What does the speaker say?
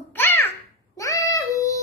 का? नाही.